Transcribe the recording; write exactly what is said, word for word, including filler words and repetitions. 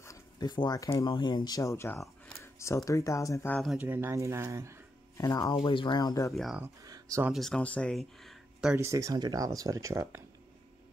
Before I came on here and showed y'all. So three thousand five hundred ninety-nine dollars. And I always round up, y'all. So I'm just gonna say thirty-six hundred dollars for the truck.